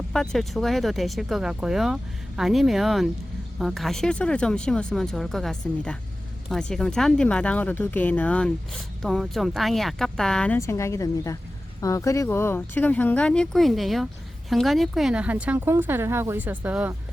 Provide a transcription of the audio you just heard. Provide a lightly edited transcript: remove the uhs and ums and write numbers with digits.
텃밭을 추가해도 되실 것 같고요. 아니면 가실수를 좀 심었으면 좋을 것 같습니다. 지금 잔디 마당으로 두기에는 또 좀 땅이 아깝다는 생각이 듭니다. 그리고 지금 현관 입구인데요. 현관 입구에는 한창 공사를 하고 있어서.